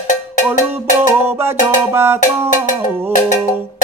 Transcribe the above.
Olúbó bá jọba tán o.